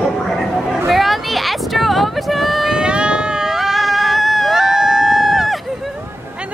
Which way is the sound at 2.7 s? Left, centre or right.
Centre.